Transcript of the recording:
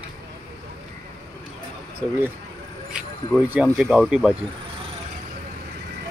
सगळी गोंयची आमची गांवठी भाजी.